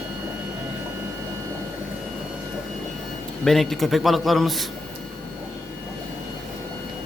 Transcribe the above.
Benekli köpek balıklarımız.